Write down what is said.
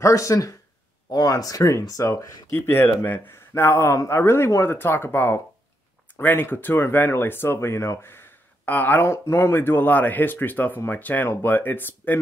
person or on screen. So keep your head up, man. Now, I really wanted to talk about Randy Couture and Wanderlei Silva, you know. I don't normally do a lot of history stuff on my channel, but it